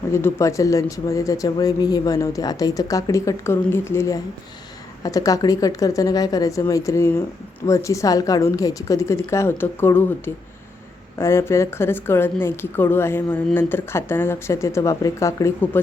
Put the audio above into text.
म्हणजे दुपारच्या लंचमध्ये, त्याच्यामुळे मी हे बनवते. आता इथं काकडी कट करून घेतलेली आहे. आता काकडी कट करताना काय करायचं मैत्रिणीनं, वरची साल काढून घ्यायची. कधी कधी काय होतं, कडू होते आणि आपल्याला खरंच कळत नाही की कडू आहे म्हणून. नंतर खाताना लक्षात येतं, बापरे काकडी खूपच.